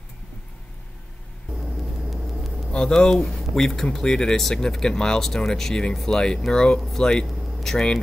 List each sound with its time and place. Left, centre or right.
2.7 s speech: centre